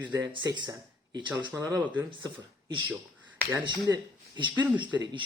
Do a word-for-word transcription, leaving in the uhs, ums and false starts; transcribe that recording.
yüzde seksen. E, çalışmalara bakıyorum sıfır. İş yok. Yani şimdi hiçbir müşteri iş